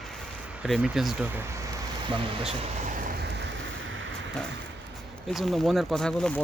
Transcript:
Remittance ঢোকে বাংলাদেশে। হ্যাঁ, এই জন্য মনের কথাগুলো।